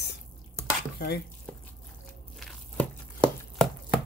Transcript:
Okay.